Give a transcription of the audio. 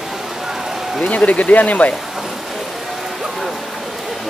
Belinya gede-gedean nih, Mbak ya?